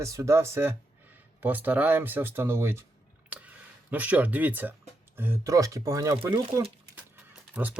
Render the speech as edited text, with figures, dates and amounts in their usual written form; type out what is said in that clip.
Сюди все постараємося встановити. Ну що ж, дивіться, трошки поганяв пилюку.